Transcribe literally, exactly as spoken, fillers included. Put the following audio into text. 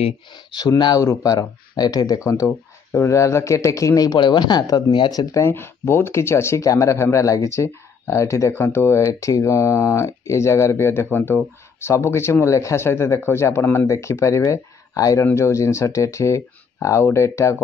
ସୁନା ଆଉ ରୂପାର। ଏଠି ଦେଖନ୍ତୁ, ଏଗୁଡ଼ା କିଏ ଟେକିକି ନେଇ ପଳେଇବ ନା, ତ ନିହାତି ସେଥିପାଇଁ ବହୁତ କିଛି ଅଛି, କ୍ୟାମେରା ଫ୍ୟାମେରା ଲାଗିଛି। ଏଠି ଦେଖନ୍ତୁ, ଏଠି ଏ ଜାଗାରେ ବି ଦେଖନ୍ତୁ, ସବୁ କିଛି ମୁଁ ଲେଖା ସହିତ ଦେଖାଉଛି, ଆପଣମାନେ ଦେଖିପାରିବେ। ଆଇରନ୍ ଯେଉଁ ଜିନିଷଟି ଏଠି, ଆଉ ଗୋଟେ ଏଟା।